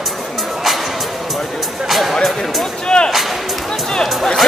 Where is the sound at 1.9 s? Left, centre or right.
Centre.